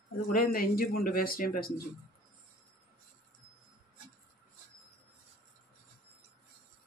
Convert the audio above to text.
அது கூட இந்த இஞ்சி பூண்டு பேஸ்ட்டையும் பிசைஞ்சு.